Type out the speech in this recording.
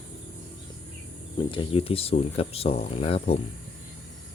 มันจะอยู่ที่ 0 กับ 2 นะครับผม